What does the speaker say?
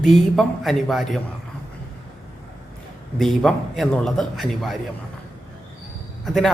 ദീപം അനിവാര്യമാണ്. ദീപം എന്നുള്ളത് അനിവാര്യമാണ്. അതിന്.